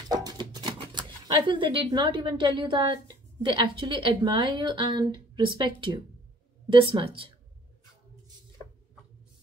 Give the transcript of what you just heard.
I feel they did not even tell you that they actually admire you and respect you this much.